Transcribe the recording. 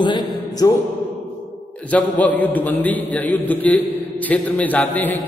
हैं जो जब वह युद्धबंदी या युद्ध के क्षेत्र में जाते हैं।